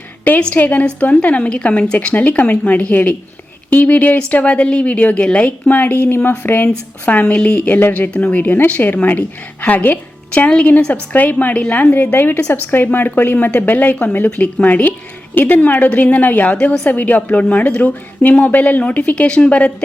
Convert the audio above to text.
Taste ಹೇಗನ್ನಿಸ್ತು ಅಂತ ನಮಗೆ comment ಸೆಕ್ಷನಲ್ಲಿ ಕಮೆಂಟ್ ಮಾಡಿ ಹೇಳಿ. ಈ ವಿಡಿಯೋ ಇಷ್ಟವಾದಲ್ಲಿ ವಿಡಿಯೋಗೆ ಲೈಕ್ ಮಾಡಿ, ನಿಮ್ಮ ಫ್ರೆಂಡ್ಸ್, ಫ್ಯಾಮಿಲಿ ಎಲ್ಲರ ಜೊತೆನೂ ವಿಡಿಯೋನ ಶೇರ್ ಮಾಡಿ. ಹಾಗೆ ಚಾನಲ್ಗಿನ್ನೂ ಸಬ್ಸ್ಕ್ರೈಬ್ ಮಾಡಿಲ್ಲ ಅಂದರೆ ದಯವಿಟ್ಟು ಸಬ್ಸ್ಕ್ರೈಬ್ ಮಾಡ್ಕೊಳ್ಳಿ ಮತ್ತು ಬೆಲ್ ಐಕಾನ್ ಮೇಲೂ ಕ್ಲಿಕ್ ಮಾಡಿ. ಇದನ್ನು ಮಾಡೋದ್ರಿಂದ ನಾವು ಯಾವುದೇ ಹೊಸ ವಿಡಿಯೋ ಅಪ್ಲೋಡ್ ಮಾಡಿದ್ರೂ ನಿಮ್ಮ ಮೊಬೈಲಲ್ಲಿ ನೋಟಿಫಿಕೇಷನ್ ಬರುತ್ತೆ.